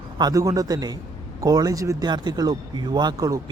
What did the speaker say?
അതുകൊണ്ട് തന്നെ കോളേജ് വിദ്യാർത്ഥികളും യുവാക്കളും.